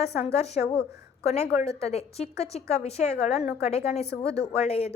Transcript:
ಸಂಘರ್ಷವು ಕೊನೆಗೊಳ್ಳುತ್ತದೆ. ಚಿಕ್ಕ ಚಿಕ್ಕ ವಿಷಯಗಳನ್ನು ಕಡೆಗಣಿಸುವುದು ಒಳ್ಳೆಯದು.